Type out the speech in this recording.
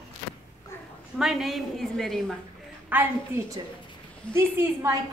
My name is Merima. I am teacher. This is my